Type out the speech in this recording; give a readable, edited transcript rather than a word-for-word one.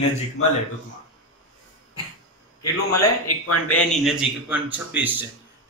નજીક મળે ટૂંકમાં. કેટલું મળે? 1.2 ની નજીક, 1.26 છે.